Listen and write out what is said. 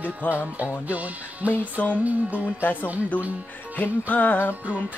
ด้วยความอ่อนโยนไม่สมบูรณ์แต่สมดุลเห็นภาพรวม